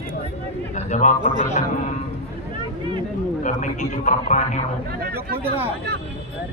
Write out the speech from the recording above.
लाजवाब प्रदर्शन करने की जो परंपरा है वो।